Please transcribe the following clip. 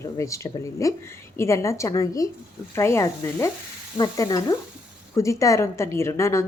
Vegetable ಇಲ್ಲಿ. ಇದೆಲ್ಲ ಚೆನ್ನಾಗಿ ಫ್ರೈ ಆದಮೇಲೆ ಮತ್ತು ನಾನು ಕುದೀತಾ ಇರೋಂಥ ನೀರು, ನಾನು.